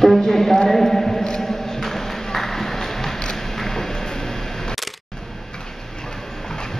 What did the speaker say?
Bridget Goddard.